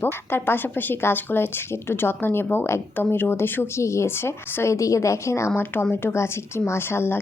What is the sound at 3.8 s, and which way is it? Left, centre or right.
A woman's voice, left.